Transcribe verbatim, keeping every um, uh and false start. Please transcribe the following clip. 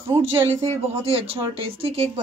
Fruit jelly से भी बहुत ही अच्छा और टेस्टी केक।